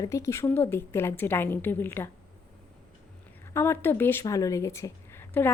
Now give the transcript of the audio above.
দিয়ে কি সুন্দর দেখতে লাগছে ডাইনিং টেবিলটা, আমার তো বেশ ভালো লেগেছে। তো।